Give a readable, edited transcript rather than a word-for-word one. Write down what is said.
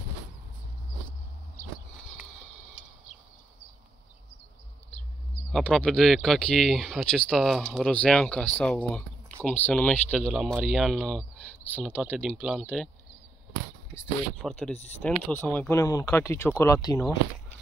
Aproape de kaki acesta rozeanca sau cum se numește de la Marian, Sănătate din plante. Este foarte rezistent. O să mai punem un kaki ciocolatino.